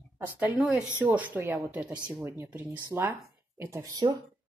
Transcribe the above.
Остальное все, что я вот это сегодня принесла, это все.